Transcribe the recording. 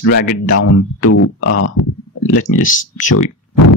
Drag it down to, let me just show you.